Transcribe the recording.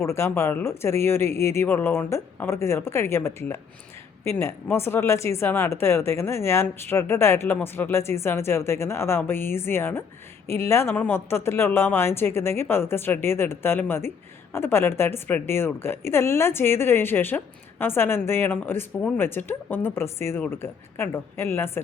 കൊടുക്കാൻ പാടുള്ളൂ. ചെറിയൊരു എരിവുള്ളതുകൊണ്ട് അവർക്ക് ചിലപ്പോൾ കഴിക്കാൻ പറ്റില്ല. പിന്നെ മൊസറല്ല ചീസാണ് അടുത്ത് ചേർത്തേക്കുന്നത്. ഞാൻ ഷ്രെഡഡ് ആയിട്ടുള്ള മൊസറല്ല ചീസാണ് ചേർത്തേക്കുന്നത്. അതാകുമ്പോൾ ഈസിയാണ്. ഇല്ല നമ്മൾ മൊത്തത്തിലുള്ള വാങ്ങിച്ചേക്കുന്നെങ്കിൽ പതുക്കെ ഷ്രെഡ് ചെയ്തെടുത്താലും മതി. അത് പലയിടത്തായിട്ട് സ്പ്രെഡ് ചെയ്ത് കൊടുക്കുക. ഇതെല്ലാം ചെയ്ത് കഴിഞ്ഞ ശേഷം അവസാനം എന്ത് ചെയ്യണം, ഒരു സ്പൂൺ വെച്ചിട്ട് ഒന്ന് പ്രസ് ചെയ്ത് കൊടുക്കുക. കണ്ടോ, എല്ലാം സെറ്റ്.